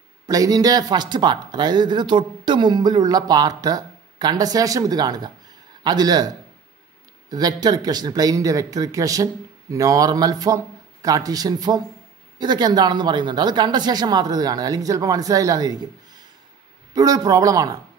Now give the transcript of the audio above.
പ്ലെയിനിന്റെ first part, അതായത് ഇതിന് തൊട്ട് മുമ്പിലുള്ള പാർട്ട് കണ്ട ശേഷം ഇത് കാണുക. അതിൽ vector equation, പ്ലെയിനിന്റെ vector equation, normal form, Cartesian form, ഇതൊക്കെ എന്താണെന്ന് പറയുന്നുണ്ട്. അത് കണ്ട ശേഷം മാത്രം ഇത് കാണുക, അല്ലെങ്കിൽ ചിലപ്പോൾ മനസ്സിലായില്ല എന്നിരിക്കും. ഇവിടെ ഒരു പ്രോബ്ലമാണ്.